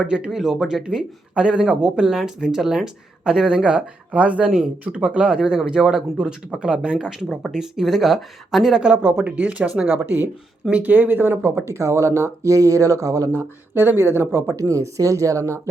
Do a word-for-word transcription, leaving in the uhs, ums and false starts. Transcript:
బడ్జెట్వి, లో బడ్జెట్వి, అదేవిధంగా open lands, venture lands, అదేవిధంగా రాజధాని చుట్టుపక్కల, అదేవిధంగా విజయవాడ, గుంటూరు చుట్టుపక్కల bank auction properties, ఈ విధంగా అన్ని రకాల ప్రాపర్టీ డీల్స్ చేస్తున్నాం. కాబట్టి మీకు ఏ విధమైన ప్రాపర్టీ కావాలన్నా, ఏ ఏరియాలో కావాలన్నా, లేదా మీరు ఏదైనా ప్రాపర్టీని సేల్ చేయాలన్నా.